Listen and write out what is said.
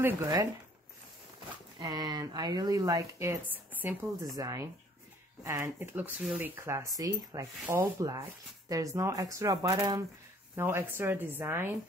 Really good, and I really like its simple design, and it looks really classy, like all black. There's no extra button, no extra design.